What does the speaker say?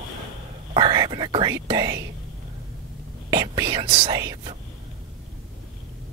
Are having a great day and being safe.